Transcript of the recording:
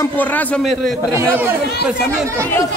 Porrazo me revolvió el pensamiento.